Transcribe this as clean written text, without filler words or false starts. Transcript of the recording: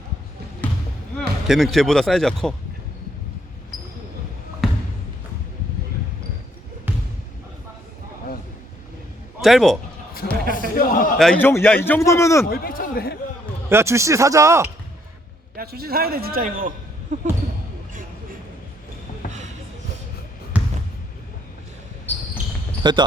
걔는 걔보다 사이즈가 커. 짧어. 야, 이 정도면은 거의 백차인데? 야, 주씨 사자. 야, 주시 사야 돼 진짜 이거. 됐다.